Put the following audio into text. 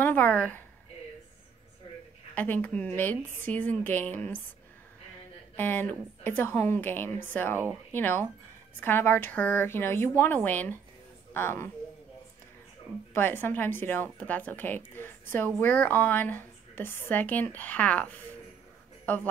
One of our, I think, mid-season games, and it's a home game, so, you know, it's kind of our turf, you know, you want to win, but sometimes you don't, but that's okay. So we're on the second half of